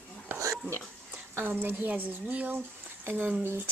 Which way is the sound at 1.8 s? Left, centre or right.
Right.